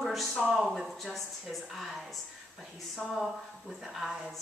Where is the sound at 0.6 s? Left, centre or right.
Centre.